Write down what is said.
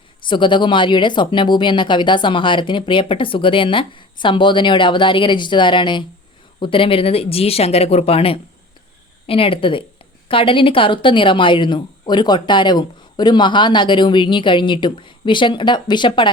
സുഗതകുമാരിയുടെ സ്വപ്നഭൂമി എന്ന കവിതാ സമാഹാരത്തിന് പ്രിയപ്പെട്ട സുഗത എന്ന സംബോധനയോടെ അവതാരിക രചിച്ചതാരാണ്? ഉത്തരം വരുന്നത് ജി ശങ്കരക്കുറുപ്പാണ്. ഇനി അടുത്തത്, കടലിന് കറുത്ത നിറമായിരുന്നു. ഒരു കൊട്ടാരവും ഒരു മഹാനഗരവും വിഴുങ്ങിക്കഴിഞ്ഞിട്ടും വിശപ്പട.